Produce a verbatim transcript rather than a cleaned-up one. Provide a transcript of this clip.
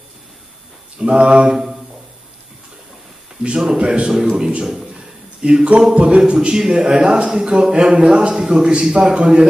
Ma mi sono perso, ricomincio. Il colpo del fucile a elastico è un elastico che si fa con gli